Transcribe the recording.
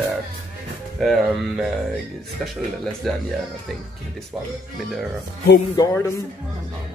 Special lasagna, I think, this one, with their home garden.